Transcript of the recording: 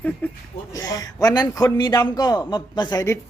วันนั้นคนมีดำก็มาใส่ดิส